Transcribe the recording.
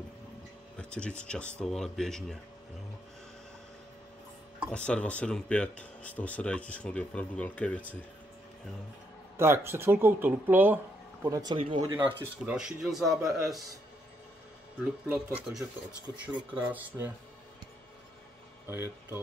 Nechci říct často, ale běžně. Jo. ASA 275, z toho se dají tisknout i opravdu velké věci. Jo. Tak, před chvilkou to luplo, po necelých 2 hodinách tisku další díl z ABS. Luplo to, takže to odskočilo krásně. A je to